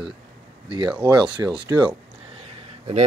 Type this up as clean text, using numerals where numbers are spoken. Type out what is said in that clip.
The oil seals do. And then